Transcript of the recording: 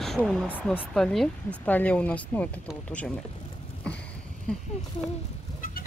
Что у нас на столе? На столе у нас, ну вот это вот уже мы.